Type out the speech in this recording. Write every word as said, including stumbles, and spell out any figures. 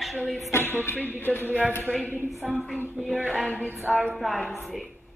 Actually, it's not for free because we are trading something here and it's our privacy.